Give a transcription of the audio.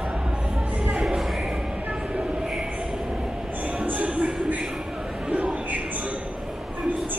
请紧握扶手，不要手机。